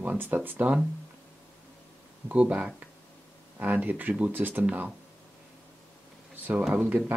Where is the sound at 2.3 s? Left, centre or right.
Centre.